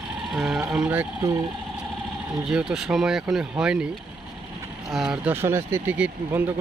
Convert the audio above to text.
আমরা একটু যেহেতু সময় এখনই হয়নি আর দর্শনার্থী টিকিট বন্ধ।